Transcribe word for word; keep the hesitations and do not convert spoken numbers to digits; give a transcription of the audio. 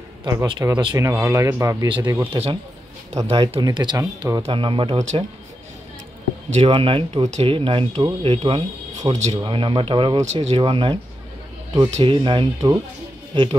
তার কষ্টের কথা শুনে ভালো লাগে বা বিয়ে শাদী করতে চান, তার দায়িত্ব নিতে চান, তো তার নাম্বারটা হচ্ছে zero one nine two three nine two eight one four zero. আমি নাম্বারটা আবার বলছি, zero one nine two three nine two eight.